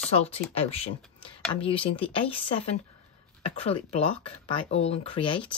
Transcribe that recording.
Salty Ocean. I'm using the A7 acrylic block by AALL and Create.